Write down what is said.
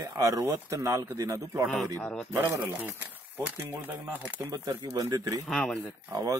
64 ದಿನದು plot ಅವರಿ, ಬರಬರಲ್ಲ? ಹೋದ್ ತಿಂಗಳದಾಗ ನಾ 19 ತಾರೀಕಿಗೆ ಬಂದಿತ್ರಿ. ಹಾ, ಬಂದಿತ್ತು. ಅವಾಗ.